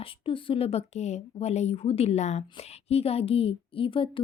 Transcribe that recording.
ಅಷ್ಟು ಸುಲಭಕ್ಕೆ ಒಲಿಯುವುದಿಲ್ಲ. ಹೀಗಾಗಿ ಇವತ್ತು.